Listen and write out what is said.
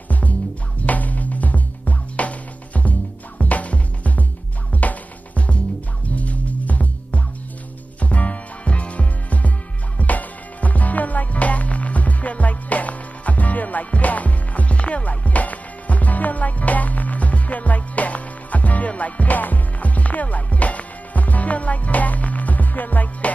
I'm chill like that. I'm chill like that. I'm chill like that. I'm chill like that. I'm chill like that. I'm chill like that. I'm chill like that. I'm chill like that. I'm chill like that. I'm chill like that.